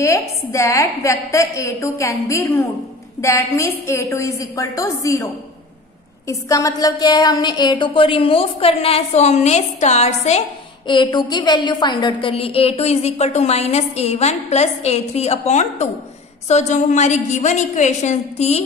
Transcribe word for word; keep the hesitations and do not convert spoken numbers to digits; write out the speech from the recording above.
That vector A two can be removed, that means A two is equal to zero. इसका मतलब क्या है, हमने ए टू को रिमूव करना है, सो हमने स्टार से ए टू की value find out कर ली। A two is equal to minus A one plus A three upon two. So जो हमारी गिवन इक्वेशन थी।